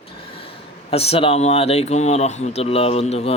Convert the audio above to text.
আসসালামু আলাইকুম রহমতুল্লাহ বন্ধুগণ।